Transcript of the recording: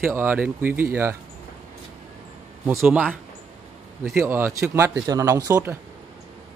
Thiệu đến quý vị một số mã giới thiệu trước mắt để cho nó nóng sốt.